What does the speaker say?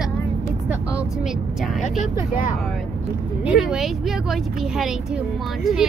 It's the ultimate dining car. Anyways, we are going to be heading to Montana.